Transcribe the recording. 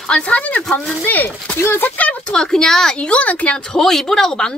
아니 사진을 봤는데 이거는 색깔부터가 그냥 이거는 그냥 저 입으라고 만든.